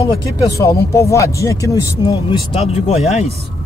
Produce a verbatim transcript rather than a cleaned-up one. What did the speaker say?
Aqui, pessoal, num povoadinho aqui no, no, no estado de Goiás.